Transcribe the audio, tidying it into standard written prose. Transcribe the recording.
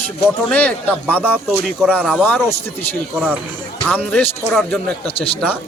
গঠনে একটা বাধা তৈরি করার, আবার অস্থিতিশীল করার, আনরেস্ট করার জন্য একটা চেষ্টা।